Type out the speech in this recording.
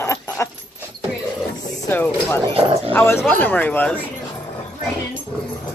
So funny. I was wondering where he was. Brayden.